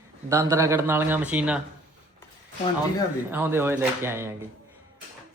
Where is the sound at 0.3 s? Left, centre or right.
Centre.